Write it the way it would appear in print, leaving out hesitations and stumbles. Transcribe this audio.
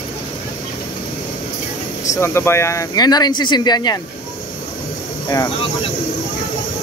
Santo Bayanan. Ngayon na rin sisindihan yan. Ayan.